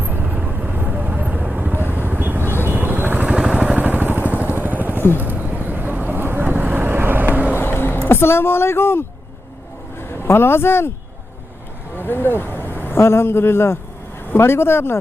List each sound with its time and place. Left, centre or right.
0.0 s vehicle: right
1.7 s vehicle: right
3.2 s vehicle: centre
3.8 s vehicle: right
4.9 s vehicle: left
5.4 s vehicle: right
7.5 s a sound: left
8.0 s a woman's voice: left
11.9 s a man's voice: left